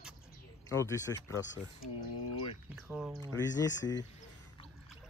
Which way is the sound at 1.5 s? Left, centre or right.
Left.